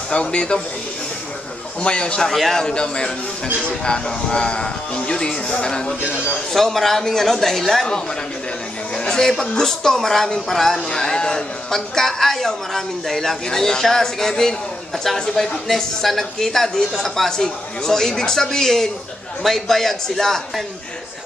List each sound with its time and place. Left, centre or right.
0.1 s speech: left
1.8 s speech: left
2.2 s speech: centre
6.5 s speech: centre